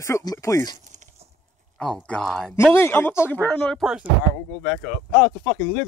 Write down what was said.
Please. Oh, God. Malik, I'm a fucking paranoid person. All right, we'll go back up. Oh, it's a fucking lizard.